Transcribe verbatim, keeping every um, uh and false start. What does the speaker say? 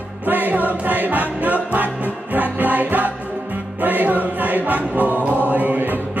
Quê hương xây bằng nước mắt, giành lại đất, quê hương xây bằng mồ hôi.